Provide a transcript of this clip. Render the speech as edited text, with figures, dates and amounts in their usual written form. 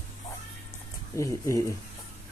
Ih, ih, ih.